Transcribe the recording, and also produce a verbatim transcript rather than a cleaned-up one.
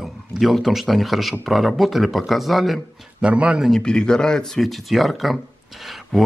Дело в том, что они хорошо проработали, показали. Нормально, не перегорает, светит ярко. Вот.